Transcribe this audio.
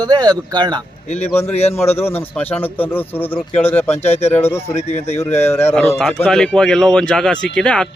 ಅದಕ್ಕೆ ಕಾರಣ. ಇಲ್ಲಿ ಬಂದ್ರು ಏನ್ ಮಾಡಿದ್ರು, ನಮ್ಮ ಸ್ಮಶಾನಕ್ಕೆ ತಂದ್ರು, ಸುರಿದ್ರು. ಕೇಳಿದ್ರೆ ಪಂಚಾಯತಿಯವ್ರು ಹೇಳಿದ್ರು ಸುರಿತೀವಿ ಅಂತ. ಇವ್ರು ಯಾರು ಅವರು ತಾತ್ಕಾಲಿಕವಾಗಿ ಎಲ್ಲೋ ಒಂದು ಜಾಗ ಸಿಕ್ಕಿದೆ.